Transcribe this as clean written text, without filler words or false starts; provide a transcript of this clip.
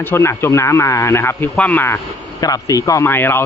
ชนหนักจมน้ำมานะครับพลิกคว่ำมากลับสีกอไม้เรา